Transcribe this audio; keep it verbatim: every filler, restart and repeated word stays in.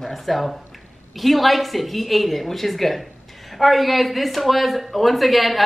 So he likes it. He ate it, which is good. All right, you guys, this was, once again,